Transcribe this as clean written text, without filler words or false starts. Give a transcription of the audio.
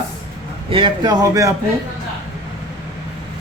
এ একটা হবে আপু।